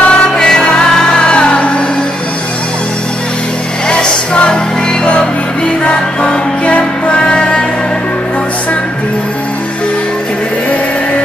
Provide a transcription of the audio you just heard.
Que amo. Es contigo mi vida con quien puedo sentir, querer.